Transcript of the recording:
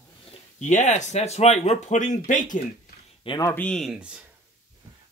Yes, that's right. We're putting bacon in our beans.